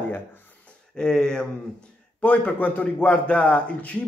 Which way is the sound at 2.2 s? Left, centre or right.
Left.